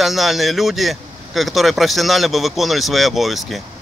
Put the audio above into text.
Профессиональные люди, которые профессионально бы виконували свої обов'язки.